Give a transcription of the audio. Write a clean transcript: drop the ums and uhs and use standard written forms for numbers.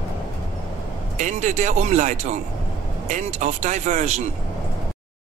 Ende der Umleitung. End of Diversion.